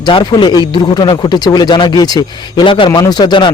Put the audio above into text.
যার ফলে এই দুর্ঘটনা ঘটেছে বলে জানা গিয়েছে। এলাকার মানুষরা জানান।